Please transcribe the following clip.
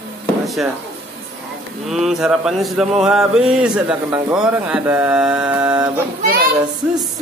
Masya. Sarapannya sudah mau habis. Ada kentang goreng, ada burger, ada susu.